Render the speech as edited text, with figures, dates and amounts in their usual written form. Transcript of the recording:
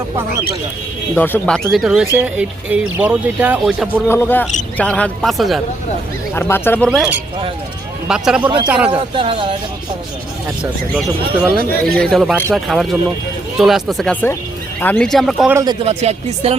5,000 টাকা। দর্শক, বাচ্চা যেটা রয়েছে এই বড় যেটা ওইটা পড়বে হলো গা 4000, 5000। আর বাচ্চারা পড়বে 4000। আচ্ছা আচ্ছা, দর্শক বুঝতে পারলেন, এই যে এটা হলো বাচ্চা খাওয়ার জন্য চলে আসতেছে কাছে। আর নিচে আমরা ককাটেল দেখতে পাচ্ছি এক পিস। ছেলে।